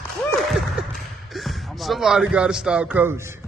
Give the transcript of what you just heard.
Somebody got to stop Coach.